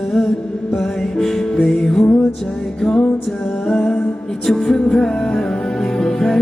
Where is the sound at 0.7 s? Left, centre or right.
Centre.